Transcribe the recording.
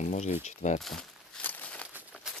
Може, і четверта.